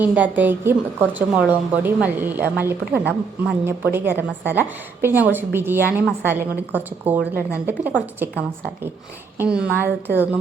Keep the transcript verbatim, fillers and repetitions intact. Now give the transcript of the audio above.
ഇതിന്റെ അകത്തേക്ക് കുറച്ച് മുളകും പൊടി, മല്ലി മല്ലിപ്പൊടി വേണ്ട, മഞ്ഞൾപ്പൊടി, ഗരം മസാല, പിന്നെ ഞാൻ കുറച്ച് ബിരിയാണി മസാലയും കൂടി കുറച്ച് കൂടുതലിടുന്നുണ്ട്. പിന്നെ കുറച്ച് ചിക്കൻ മസാലയും. നന്നായിട്ട് ഇതൊന്ന്.